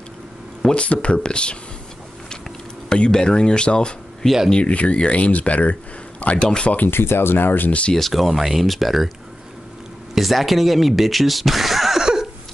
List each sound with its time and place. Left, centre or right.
0.7 s speech: left
2.9 s speech: centre; by 6.4 s left
6.9 s speech: left
7.9 s speech: centre
10.1 s speech: centre
12.0 s a sound: centre